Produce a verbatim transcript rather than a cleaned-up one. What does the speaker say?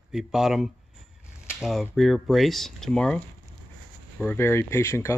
The bottom uh, rear brace tomorrow for a very patient customer.